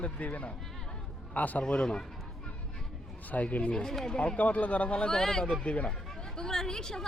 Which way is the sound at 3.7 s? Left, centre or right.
Left.